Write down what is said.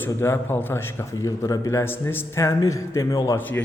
Ölçüdə paltar şkafı yığdıra bilərsiniz. Təmir demək olar ki,